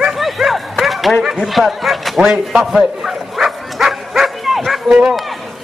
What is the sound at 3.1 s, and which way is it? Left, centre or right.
Bow-wow, centre.